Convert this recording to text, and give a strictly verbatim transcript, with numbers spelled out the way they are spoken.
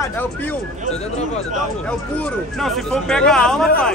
É o Pio. Você tá travado, tá? É o puro. Não, se for pegar a aula, pai.